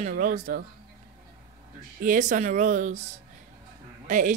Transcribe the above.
On the rose though. Yeah, it's on the rose. It